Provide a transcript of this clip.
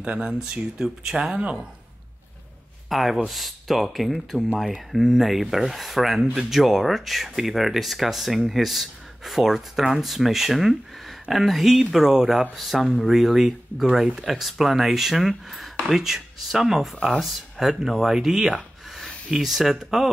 Maintenance YouTube channel. I was talking to my neighbor friend George. We were discussing his Ford transmission, and he brought up some really great explanation which some of us had no idea. He said, oh,